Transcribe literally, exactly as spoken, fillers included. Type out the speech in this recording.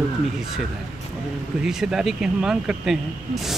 अपनी हिस्सेदारी, तो हिस्सेदारी की हम मांग करते हैं।